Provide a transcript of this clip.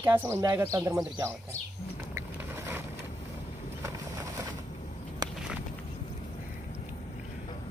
क्या समझ में आएगा तंत्र मंत्र क्या होता है।